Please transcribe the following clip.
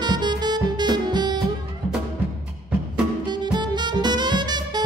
(no speech)